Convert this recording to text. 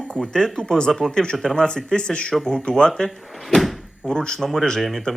Ти тупо заплатив 14 тисяч, щоб готувати в ручному режимі.